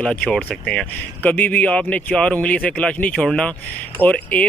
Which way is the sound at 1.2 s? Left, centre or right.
Left.